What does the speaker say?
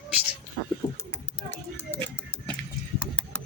Psst.